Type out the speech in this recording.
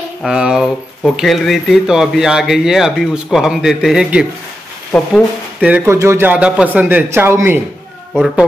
वो खेल रही थी तो अभी आ गई है। अभी उसको हम देते हैं गिफ्ट। पप्पू, तेरे को जो ज़्यादा पसंद है, चाउमीन और।